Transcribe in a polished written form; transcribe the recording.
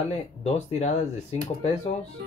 Dos tiradas de 5 pesos.